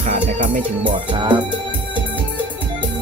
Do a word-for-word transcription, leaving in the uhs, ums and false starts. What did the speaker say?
ขาดนะครับไม่ถึงบอดครับ